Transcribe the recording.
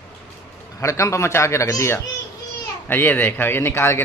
हड़कंप मचा के रख दिया। ये देखा, ये निकाल के।